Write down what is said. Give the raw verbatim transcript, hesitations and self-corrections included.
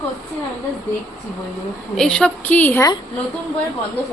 করছি না, আমি জাস্ট দেখছি বইগুলো খুলে। এইসব কি? হ্যাঁ। নতুন বইয়ের গন্ধ।